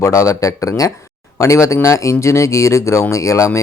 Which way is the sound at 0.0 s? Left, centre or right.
Left.